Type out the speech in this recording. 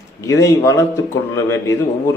இதை வளர்த்து கொள்ள வேண்டியது ஒவ்வொரு.